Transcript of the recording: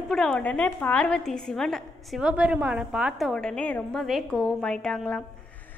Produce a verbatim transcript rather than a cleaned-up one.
அனுப்பின உடனே பார்வதி சிவன் சிவபெருமானை பார்த்த உடனே ரொம்பவே கோவமாயிட்டாங்களாம்.